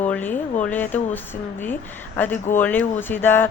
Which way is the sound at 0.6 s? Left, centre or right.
Centre.